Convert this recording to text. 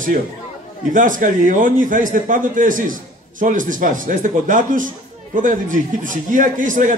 Οι δάσκαλοι, οι αιώνιοι θα είστε πάντοτε εσείς, σε όλες τις φάσεις. Θα είστε κοντά τους, πρώτα για την ψυχική τους υγεία και ύστερα για